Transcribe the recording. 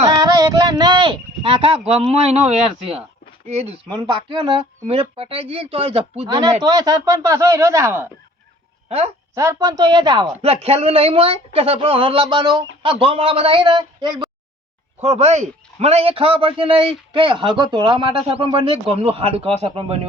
તારા એકલા નહીં, આખા ગામમાં એનો વેર છે. એ દુશ્મન પાક્યો ને મેરે પટાઈ દઈએ ને તોય જપ્પુ જ નહીં. અને તોય સરપંચ પાછો એરો જ આવે. હે? સરપંચ તો એ જ આવે. લખેલું નહીં મોય કે સરપંચ ઓનર લાવવાનો. આ ગામ વાળા બધા આવી ને એક ખો ભાઈ, મને એ ખબર પડતી નહીં કે હગો તોડવા માટે સરપંચ બન્યો, ગામનું હાડું ખાવા સરપંચ બન્યો.